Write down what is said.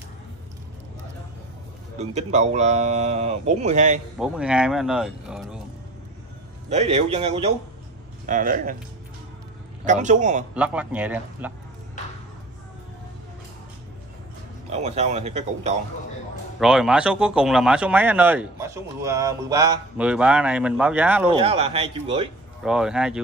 Đường kính bầu là 42. 42 mấy anh ơi. Rồi luôn. Để điệu cho nghe cô chú. À để nè. Cắm xuống không à? Lắc lắc nhẹ đi, lắc. Ở ngoài sau này thì cái củ tròn. Rồi mã số cuối cùng là mã số mấy anh ơi? Mã số 13. 13 này mình báo giá luôn. Giá là 2,5 triệu. Rồi 2,5 triệu.